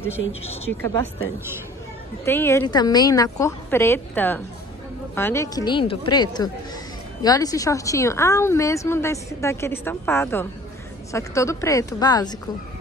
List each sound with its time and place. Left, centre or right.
0.3 s a woman's voice: centre
2.2 s a woman's voice: centre